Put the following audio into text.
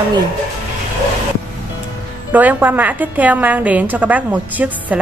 Nghìn. Rồi em qua mã tiếp theo mang đến cho các bác một chiếc.